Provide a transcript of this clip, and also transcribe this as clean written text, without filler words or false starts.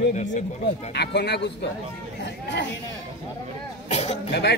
આખો ના ઘૂસતો.